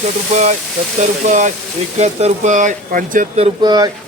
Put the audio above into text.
रुपये, 70 रुपये, 71 रुपये, 75 रुपये.